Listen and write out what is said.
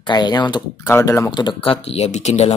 Kayaknya untuk kalau dalam waktu dekat ya bikin dalam.